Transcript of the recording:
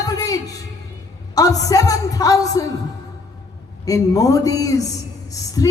Average of 7,000. In Modi's Stree.